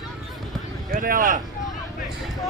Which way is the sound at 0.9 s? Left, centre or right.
Right.